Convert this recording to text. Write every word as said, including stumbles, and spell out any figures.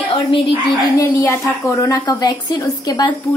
और मेरी दीदी ने लिया था कोरोना का वैक्सीन, उसके बाद।